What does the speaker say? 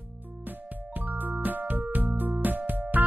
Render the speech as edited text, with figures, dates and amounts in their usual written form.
(no speech)